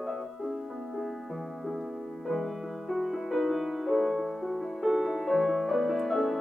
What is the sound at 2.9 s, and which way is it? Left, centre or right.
Music, centre.